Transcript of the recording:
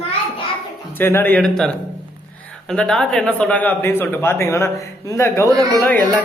சரி நடி எடுத்துறேன். அந்த டாக்டர் என்ன சொல்றாங்க அப்படின்னு சொல்லிட்டு பாத்தீங்கன்னா, இந்த கௌதம் தான் எல்லா